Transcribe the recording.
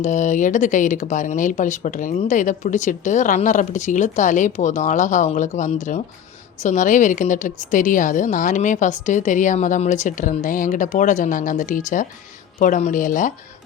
இந்த இடது கை இருக்குது பாருங்கள், நெயில் பாலிஷ் போட்டுருக்கேன். இந்த இதை பிடிச்சிட்டு ரன்னரை பிடிச்சி இழுத்தாலே போதும், அழகாக உங்களுக்கு வந்துடும். ஸோ நிறைய பேருக்கு இந்த ட்ரிக்ஸ் தெரியாது. நானுமே ஃபஸ்ட்டு தெரியாமல் தான் முழிச்சிட்டு இருந்தேன். என்கிட்ட போட சொன்னாங்க அந்த டீச்சர், போட முடியலை.